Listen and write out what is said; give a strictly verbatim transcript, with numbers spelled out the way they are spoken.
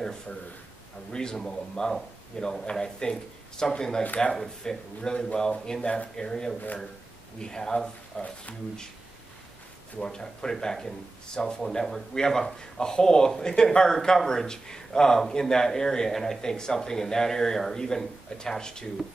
For a reasonable amount, you know, and I think something like that would fit really well in that area where we have a huge, if you want to put it back in cell phone network, we have a, a hole in our coverage um, in that area, and I think something in that area or even attached to.